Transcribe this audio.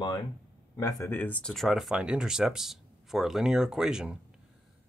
Line method is to try to find intercepts for a linear equation.